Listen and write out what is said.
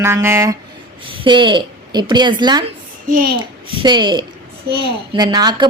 நாங்க சே. எப்படி அஸ்லான்? சே. இந்த நாக்கை.